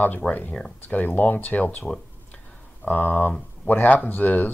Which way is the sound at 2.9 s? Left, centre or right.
Left.